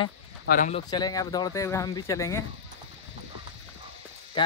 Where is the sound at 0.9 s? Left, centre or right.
Centre.